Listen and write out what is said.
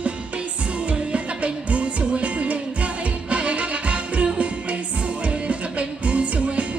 ไม่สวยแต่เป็นผู้ช่วยผู้ใหญ่ได้ไหม รูปไม่สวยจะเป็นผู้ช่วยผู้